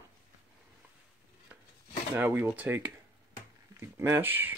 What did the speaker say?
Now we will take the mesh.